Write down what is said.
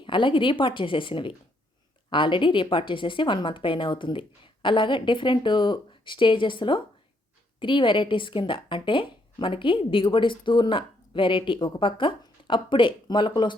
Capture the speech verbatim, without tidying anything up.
అలాగే repot చేసేసినవి already repot చేసేసి one month పైన అవుతుంది. అలాగే డిఫరెంట్ స్టేజెస్లో త్రీ వెరైటీస్ కింద, అంటే మనకి దిగుబడిస్తూ ఉన్న వెరైటీ ఒక పక్క, అప్పుడే మొలకలు.